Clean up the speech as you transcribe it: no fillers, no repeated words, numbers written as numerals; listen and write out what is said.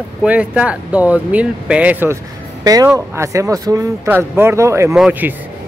Cuesta 2,000 pesos, pero hacemos un transbordo en Mochis.